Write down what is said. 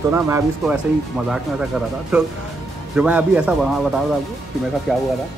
तो ना मैं अभी इसको ऐसे ही मजाक में ऐसा कर रहा था, तो जो मैं अभी ऐसा बता रहा था आपको कि मेरे साथ क्या हुआ था।